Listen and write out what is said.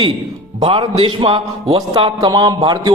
ભારત દેશમાં વસતા તમામ ભારતીયો.